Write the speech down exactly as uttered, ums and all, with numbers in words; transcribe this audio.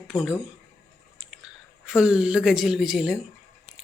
ಉಪ್ಪುಂಡು ಫುಲ್ ಗಜಿಲ್ ಬಿಜಿಲ್.